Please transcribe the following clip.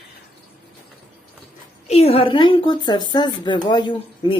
І гарненько це все збиваю.